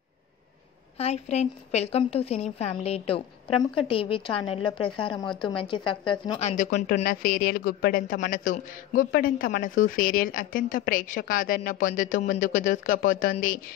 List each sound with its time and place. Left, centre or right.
0.9 s a woman's voice: left
6.5 s a woman's voice: left